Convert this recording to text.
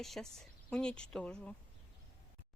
Зараз уничтожу.